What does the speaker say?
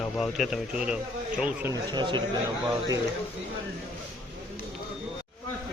ભાવ છે. તમે જોઈ લો, 1486 રૂપિયાનો ભાવ છે.